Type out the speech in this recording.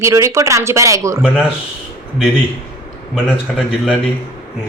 Bureau report, Ramjibhai Raygor. Banas dairy Banaskantha જિલ્લાની.